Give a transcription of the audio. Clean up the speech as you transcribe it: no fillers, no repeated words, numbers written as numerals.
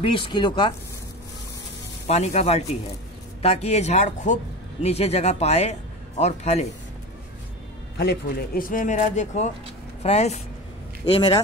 20 kilo का पानी का बाल्टी है, ताकि ये झाड़ खूब नीचे जगह पाए और फले फूले। इसमें मेरा देखो फ्रेंड्स, ये मेरा।